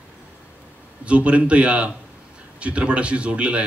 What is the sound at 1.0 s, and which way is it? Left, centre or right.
A man's voice, right.